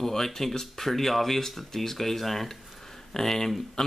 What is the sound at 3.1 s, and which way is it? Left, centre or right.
Speech, centre.